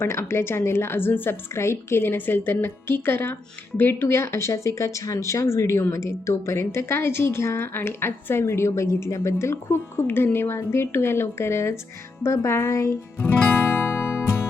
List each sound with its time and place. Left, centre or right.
0.0 s speech: left
12.2 s music: left